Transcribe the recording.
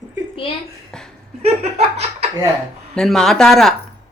ఏ? నేను మాటారా.